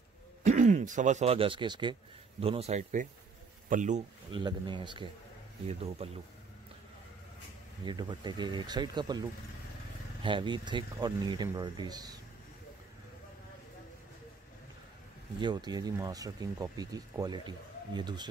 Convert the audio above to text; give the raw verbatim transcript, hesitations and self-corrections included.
सवा सवा गज के इसके दोनों साइड पे पल्लू लगने हैं इसके, ये दो पल्लू, ये दुपट्टे के एक साइड का पल्लू, हैवी थिक और नीट एम्ब्रॉयडरीज। ये होती है जी master king copy की क्वालिटी। ये दूसरे।